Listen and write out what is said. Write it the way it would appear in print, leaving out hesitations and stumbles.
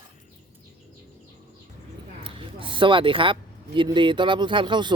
สวัสดีครับ ยินดีต้อนรับทุกท่านเข้าสู่